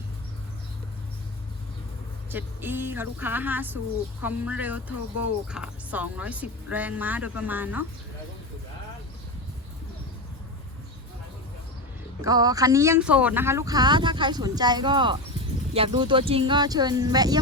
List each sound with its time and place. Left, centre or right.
2.3 s speech: centre
12.2 s speech: centre